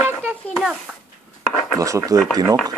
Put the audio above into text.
את התינוק. לעשות תינוק?